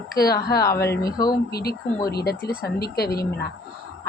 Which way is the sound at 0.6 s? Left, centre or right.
Centre.